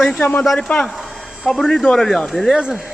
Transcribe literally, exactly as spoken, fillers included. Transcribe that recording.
A gente vai mandar ali pra, pra Brunidora ali, ó, beleza?